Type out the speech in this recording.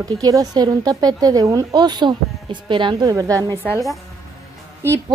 Porque quiero hacer un tapete de un oso, esperando de verdad me salga. Y